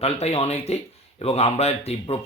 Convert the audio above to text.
টোটালটাই অনৈতিক এবং আমরা এর তীব্র।